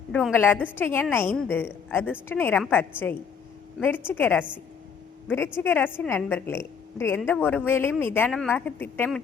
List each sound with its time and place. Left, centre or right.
0.1 s a woman's voice: centre
5.5 s a woman's voice: centre